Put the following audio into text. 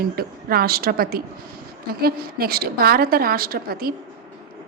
రాష్ట్రపతి. Okay, next భారత రాష్ట్రపతి.